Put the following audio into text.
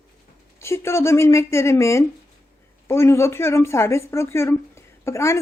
Çift doladığım ilmeklerimin boyunu uzatıyorum, serbest bırakıyorum. Bakın aynı